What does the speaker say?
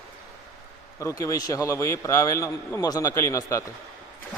Руки вище голови, правильно. Ну, можна на коліна стати.